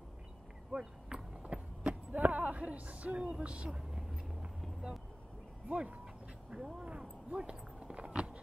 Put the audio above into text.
Воль. Да, хорошо, пошел. Да. Воль. Да, воль.